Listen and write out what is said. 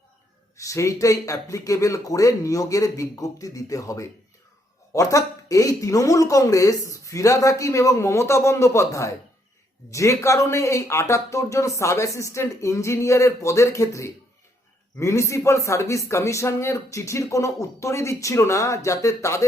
সেইটাই অ্যাপ্লিকেবল করে নিয়োগের বিজ্ঞপ্তি দিতে হবে। অর্থাৎ এই তৃণমূল কংগ্রেস, ফিরহাদ হাকিম এবং মমতা বন্দ্যোপাধ্যায় যে কারণে এই 78 জন সাব অ্যাসিস্ট্যান্ট ইঞ্জিনিয়ারের পদের ক্ষেত্রে মিউনিসিপ্যাল সার্ভিস কমিশনের চিঠির কোনো উত্তরই দিচ্ছিল না, যাতে তাদের।